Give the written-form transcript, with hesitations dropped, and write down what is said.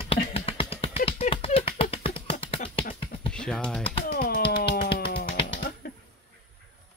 He's shy. Aww.